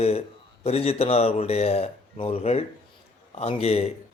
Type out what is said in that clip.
பெருஞ்சித்திரனார் அவர்களுடைய நூல்கள் அங்கே.